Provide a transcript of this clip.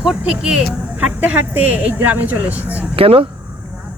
শহর থেকে হাঁটতে হাঁটতে এই গ্রামে চলে এসেছি। কেন?